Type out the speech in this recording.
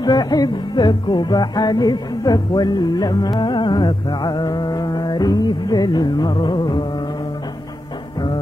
بحبك وبحلف بك ولا ماك عارف بالمرة.